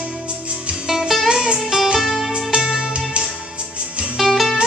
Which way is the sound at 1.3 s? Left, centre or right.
Right.